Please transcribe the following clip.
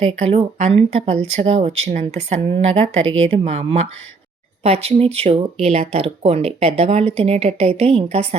రేఖలు అంత పల్చగా వచ్చినంత సన్నగా తరిగేది మా అమ్మ. పచ్చిమిర్చి ఇలా తరుక్కోండి. పెద్దవాళ్ళు తినేటట్టయితే ఇంకా.